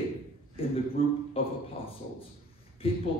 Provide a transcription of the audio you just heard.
In the group of apostles, people.